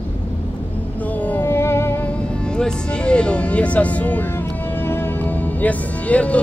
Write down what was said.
No, no es cielo ni es azul, ni es cierto.